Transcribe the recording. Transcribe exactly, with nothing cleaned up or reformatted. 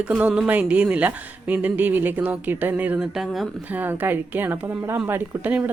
ഒന്നും മൈൻഡ് ചെയ്യുന്നില്ല. വീണ്ടും ടി വിയിലേക്ക് നോക്കിയിട്ട് തന്നെ ഇരുന്നിട്ട് അങ്ങ് കഴിക്കുകയാണ്. അപ്പോൾ നമ്മുടെ അമ്പാടിക്കുട്ടൻ ഇവിടെ.